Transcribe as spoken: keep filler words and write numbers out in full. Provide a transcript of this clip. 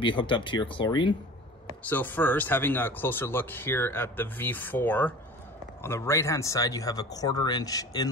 Be hooked up to your chlorine. So first, having a closer look here at the V four, on the right-hand side, you have a quarter inch inlet.